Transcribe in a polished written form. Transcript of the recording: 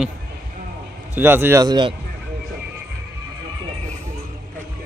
สุดยอดสุดยอดสุดยอด